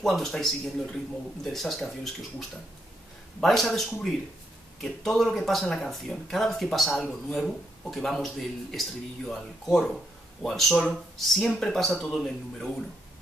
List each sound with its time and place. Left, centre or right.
0.0 s speech: centre
3.3 s speech: centre